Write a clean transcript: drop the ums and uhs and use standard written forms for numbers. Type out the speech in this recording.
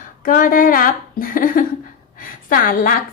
ก็ได้รับ สารรัก